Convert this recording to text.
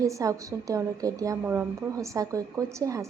চাওকচোন তেওঁলোকে দিয়া মৰমবোৰ, সঁচাকৈ ক'ত যে।